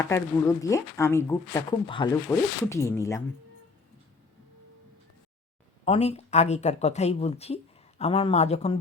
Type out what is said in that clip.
আটার গুঁড়ো দিয়ে আমি গুড়টা খুব ভালো করে ফুটিয়ে নিলাম। অনেক আগেকার কথাই বলছি, আমার মা যখন